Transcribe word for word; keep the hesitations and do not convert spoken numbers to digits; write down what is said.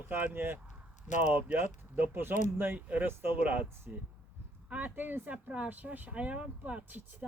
Kochanie, na obiad do porządnej restauracji. A ty zapraszasz, a ja mam płacić, tak?